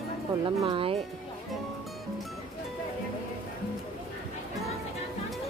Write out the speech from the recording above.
ผลไม้